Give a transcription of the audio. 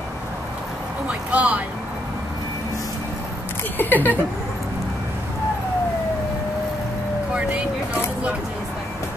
Oh my god. Courtney, don't look at me.